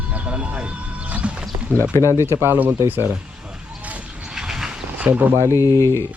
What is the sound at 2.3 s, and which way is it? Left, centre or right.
Speech, right.